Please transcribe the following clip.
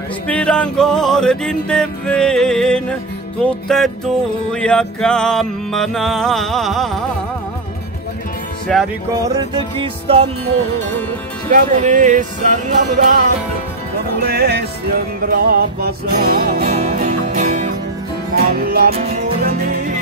Spira ancora dint' 'e vene, tutte e duje a cammenà. Se ricorda chi sta amore, che volesse innamorare, che volesse andare a passare. Ma l'amore mio.